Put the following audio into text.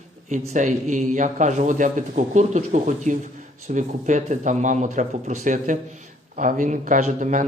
І я кажу, от я би таку курточку хотів собі купити, там маму треба попросити. А він каже до мене: